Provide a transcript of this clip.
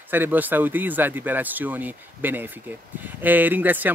Sarebbero stati utilizzati per azioni benefiche. E ringraziamo.